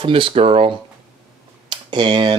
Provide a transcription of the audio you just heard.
From this girl, and